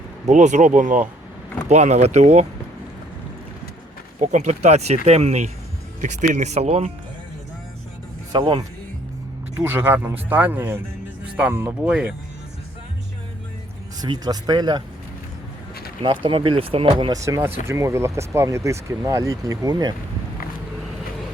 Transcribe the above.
Було зроблено планове ТО. По комплектації темний текстильний салон. Салон в дуже гарному стані, стан нової, світла стеля. На автомобілі встановлено 17-дюймові легкосплавні диски на літній гумі.